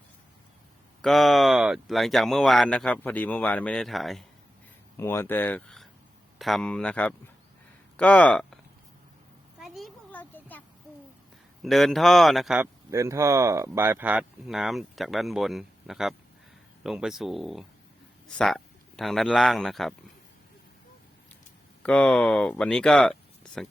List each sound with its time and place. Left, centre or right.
1.0 s speech: centre
4.9 s speech: centre
9.6 s a sound: centre
11.6 s speech: centre
12.9 s speech: centre
21.8 s speech: centre